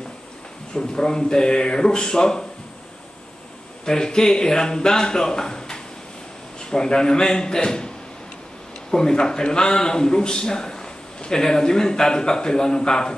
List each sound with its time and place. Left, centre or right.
0.7 s a man's voice: centre
3.8 s a man's voice: centre
8.9 s a man's voice: centre